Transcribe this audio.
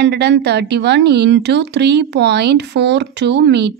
131 into 3.42 meter.